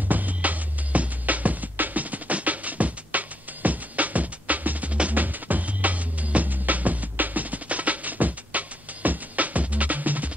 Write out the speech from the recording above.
(no speech)